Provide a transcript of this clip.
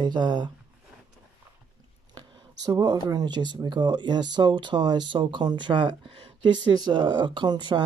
There. So what other energies have we got? Yeah, soul ties, soul contract. This is a contract.